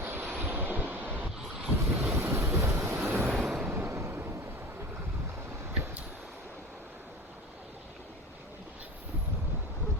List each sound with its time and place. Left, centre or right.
0.0 s vehicle: right
1.7 s wind noise: right
3.1 s vehicle: right
3.3 s vehicle: centre
3.7 s a sound: right